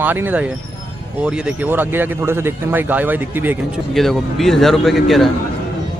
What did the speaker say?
मार ही नहीं था ये। और ये देखिए, और आगे जाके थोड़े से देखते हैं भाई गाय वाय दिखती भी है क्या। ये देखो 20,000 रुपये के क्या रहा है।